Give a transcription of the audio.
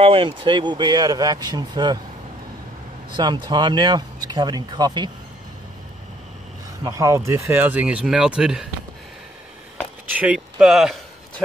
OMT will be out of action for some time now. It's covered in coffee. My whole diff housing is melted. Cheap.